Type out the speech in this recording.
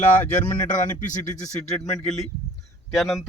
Germinator आणि PCTची seed treatment केली. त्यानंतर.